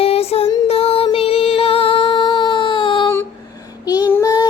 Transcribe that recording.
சொந்தமெல்லாம்.